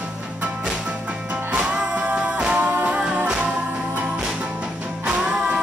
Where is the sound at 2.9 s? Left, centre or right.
Centre.